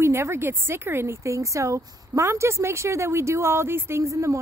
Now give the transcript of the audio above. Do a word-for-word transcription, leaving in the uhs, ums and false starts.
We never get sick or anything. So mom just makes sure that we do all these things in the morning.